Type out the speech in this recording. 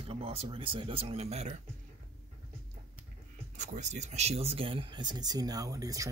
Boss already, so it doesn't really matter. Of course, there's my shields again. As you can see now, there's.